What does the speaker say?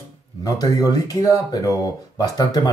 No te digo líquida, pero bastante más.